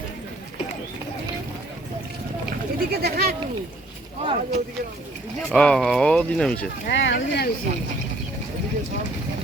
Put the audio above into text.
এদিকে দেখা একটু। ও দিন আমি। হ্যাঁ, ওইদিকে।